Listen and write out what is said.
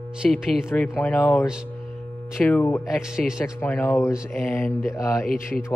CP 3.0s, two XC 6.0s, and HG